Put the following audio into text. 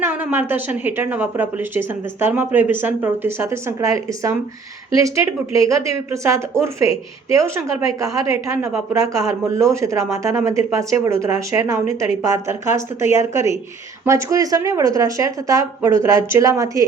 નાઓના માર્ગદર્શન હેઠળ Navapura police station વિસ્તારમાં પ્રોહિબિશન પ્રવૃત્તિ સાથે સંકળાયેલ ઇસમ લિસ્ટેડ બુટલેગર દેવીપ્રસાદ ઉર્ફે દેવશંકરભાઈ કહાર, રહેઠાણ નવાપુરા, કહાર મોહલ્લો, શીતળા માતાના મંદિર પાસે, વડોદરા શહેર નાઓની તડીપાર દરખાસ્ત તૈયાર કરી મજકૂર ઇસમને વડોદરા શહેર તથા વડોદરા જિલ્લામાંથી.